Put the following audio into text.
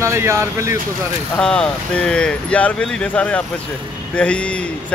نالے یار بیلی اتوں سارے۔ ہاں، تے یار بیلی نیں سارے آپس چ۔ تے اسیں۔